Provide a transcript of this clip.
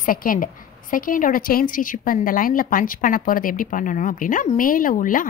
செகண்டோட chain stitch இப்போ இந்த லைனில் பஞ்ச் பண்ண போகிறது எப்படி பண்ணணும் அப்படின்னா, மேலே உள்ள